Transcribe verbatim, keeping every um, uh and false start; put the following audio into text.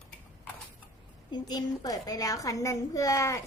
จริงๆ เปิดไปแล้วครั้งหนึ่งเพื่อ